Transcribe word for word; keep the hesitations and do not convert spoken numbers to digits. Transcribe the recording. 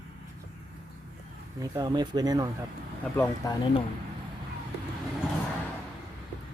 นี่ก็ไม่ฟื้นแน่นอนครับ รับรองตายแน่นอน